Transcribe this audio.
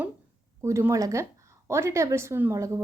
കുരുമുളക്, 1 table spoon മുളക്.